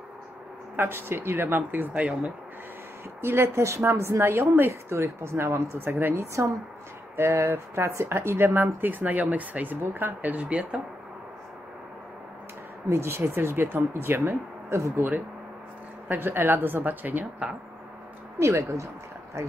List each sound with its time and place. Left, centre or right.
0.7 s a woman's voice: right
2.0 s speech: right
3.2 s a woman's voice: right
5.8 s a woman's voice: right
6.1 s speech: right
7.2 s a woman's voice: right
8.5 s speech: right
10.5 s speech: right
12.9 s a woman's voice: right
14.7 s speech: right
16.1 s a woman's voice: right
18.4 s speech: right